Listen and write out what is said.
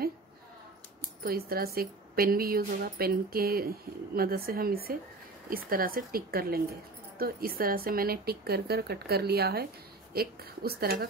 तो इस तरह से पेन भी यूज़ होगा, पेन के मदद से हम इसे इस तरह से टिक कर लेंगे। तो इस तरह से मैंने टिक कर कर कट कर लिया है एक उस तरह का।